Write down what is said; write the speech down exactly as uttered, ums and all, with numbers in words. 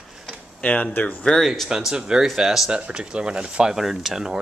And they're very expensive, very fast. That particular one had five hundred ten horsepower.